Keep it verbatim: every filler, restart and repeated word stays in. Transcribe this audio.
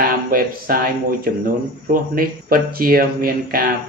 តាម website មួយចំនួន ព្រោះនេះពិតជាមានការ។